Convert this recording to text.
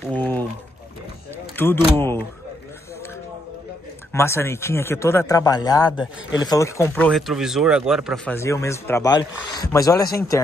Tudo maçanetinha aqui, toda trabalhada. Ele falou que comprou o retrovisor agora para fazer o mesmo trabalho. Mas olha essa interna.